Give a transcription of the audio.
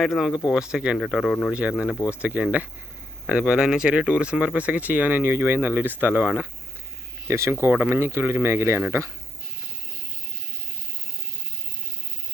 ആയിട്ട് നമുക്ക് പോസ്റ്റൊക്കെ ഉണ്ട് കേട്ടോ. റോഡിനോട് ചേർന്ന് തന്നെ പോസ്റ്റൊക്കെ ഉണ്ട്. അതുപോലെ തന്നെ ചെറിയ ടൂറിസം പർപ്പസൊക്കെ ചെയ്യാൻ അനുയോജ്യമായ നല്ലൊരു സ്ഥലമാണ്. അത്യാവശ്യം കോടമഞ്ഞൊക്കെ ഉള്ളൊരു മേഖലയാണ് കേട്ടോ.